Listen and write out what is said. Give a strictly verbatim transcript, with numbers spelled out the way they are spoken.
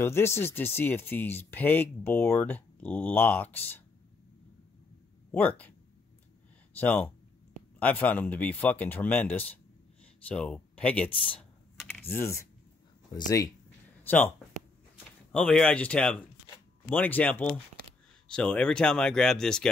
So this is to see if these pegboard locks work. So I found them to be fucking tremendous. So Pegits. Z. Z. So over here I just have one example. So every time I grab this guy,